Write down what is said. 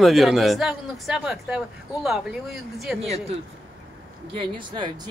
Наверное. Да, бездомных собак-то улавливают где-то. Нет, тут, я не знаю, где.